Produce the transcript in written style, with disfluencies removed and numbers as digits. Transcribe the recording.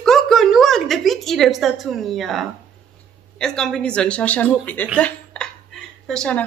გოგო, ნუ აგდებ, იტირებს დათუნია. ეს კომბინეზონი შარშან ვუყიდეთ და შარშან.